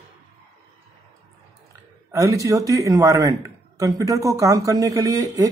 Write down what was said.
अगली चीज़ होती है इन्वायरमेंट। कंप्यूटर को काम करने के लिए एक